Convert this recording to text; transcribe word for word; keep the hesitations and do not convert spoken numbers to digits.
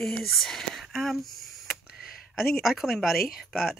Is, um, I think I call him Buddy, but